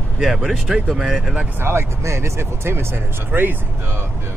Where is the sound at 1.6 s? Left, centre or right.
Right.